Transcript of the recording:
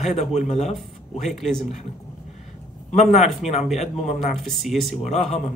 هذا هو الملف وهيك لازم نحن نكون. ما بنعرف مين عم بيقدمه، ما بنعرف السياسة وراها، ما.